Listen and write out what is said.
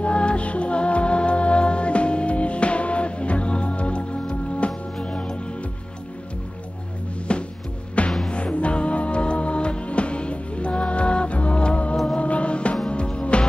Шла лишь одна. Смотрит на воду.